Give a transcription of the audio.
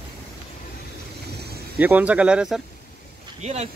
ये कौन सा कलर है सर? ये।